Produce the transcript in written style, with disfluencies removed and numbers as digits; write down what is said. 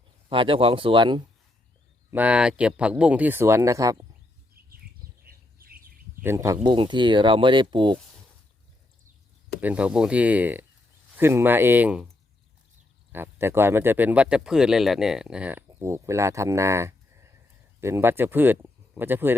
พาเจ้าของสวน มาเก็บผักบุ้งที่สวนนะครับ เป็นผักบุ้งที่เราไม่ได้ปลูก เป็นผักบุ้งที่ ขึ้นมาเอง ครับแต่ก่อนมันจะเป็นวัชพืชเลยแหละเนี่ยนะฮะปลูกเวลาทำนา เป็นวัชพืชวัชพืช